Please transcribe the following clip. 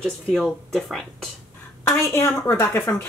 Just feel different. I am Rebecca from